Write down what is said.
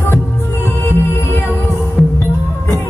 เขียว